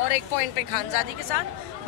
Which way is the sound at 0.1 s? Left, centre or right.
Left.